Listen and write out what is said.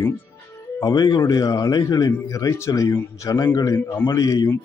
அவைகளுடைய அலைகளின் இரைச்சலையும் ஜனங்களின் அமளியையும்.